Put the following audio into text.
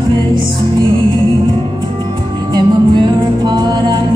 Kiss me, and when we're apart, I